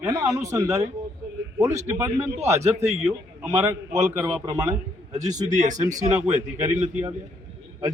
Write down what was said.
એના અનુસંધાને police department તો હાજર થઈ ગયો અમારા કોલ કરવા પ્રમાણે. હજી સુધી એસએમસીના કોઈ અધિકારી નથી આવ્યા.